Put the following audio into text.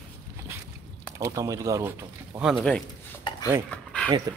Olha o tamanho do garoto. Ohana, vem. Vem, entra.